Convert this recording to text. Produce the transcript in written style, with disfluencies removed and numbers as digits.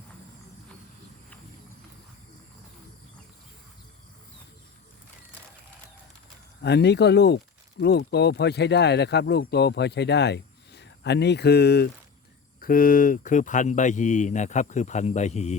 อันนี้ก็ลูกโตพอใช้ได้นะครับ ลูกโตพอใช้ได้ อันนี้คือพันธุ์บาฮีนะครับ คือพันธุ์บาฮี